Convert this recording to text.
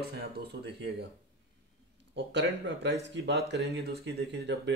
हैं आप दोस्तों, देखिएगा। और करंट प्राइस की बात करेंगे तो उसकी देखिए जब।